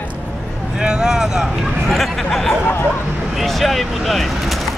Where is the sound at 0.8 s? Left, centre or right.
Centre.